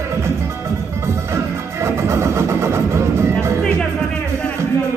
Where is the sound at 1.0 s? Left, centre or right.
Right.